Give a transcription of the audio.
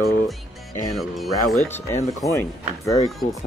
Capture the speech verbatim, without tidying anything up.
And Rowlet, and the coin. Very cool coin.